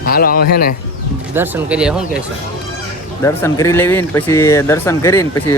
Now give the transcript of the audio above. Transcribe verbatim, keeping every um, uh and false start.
હાલો, હવે હે ને દર્શન કરીએ, શું કહેશો? દર્શન કરી લેવી ને પછી દર્શન કરીને પછી.